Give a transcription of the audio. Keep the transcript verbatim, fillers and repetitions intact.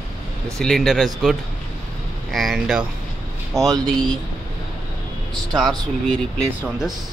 The cylinder is good, and uh, all the stars will be replaced on this.